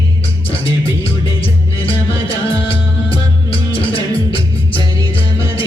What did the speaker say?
നബിയുടെ ജനനമതാം 12 ചരിതമതേ.